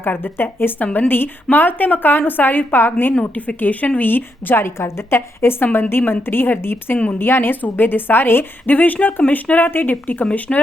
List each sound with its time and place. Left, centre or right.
0.0 s a woman's voice: left
3.3 s a woman's voice: left
6.9 s a woman's voice: left
7.2 s a woman's voice: left
9.6 s a woman's voice: left
10.5 s speech: centre